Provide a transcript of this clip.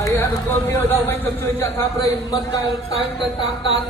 ហើយបង្គោលខៀវដល់វិញខ្ញុំជឿជាក់ថាប្រិយមិត្តដែលតែងតែតាមដាន។